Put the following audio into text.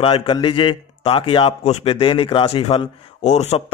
Subscribe कर लीजिए ताकि आपको उस पर दैनिक राशिफल और सप्ताह।